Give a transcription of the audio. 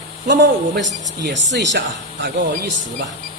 那么我们也试一下啊，打个10吧。